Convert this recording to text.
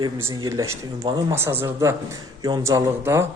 Evimizin yerləşdiyi ünvanı Masazırda, Yoncalıqda.